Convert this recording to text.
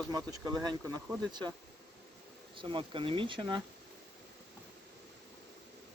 Маточка легенько знаходиться, вся матка не мічена.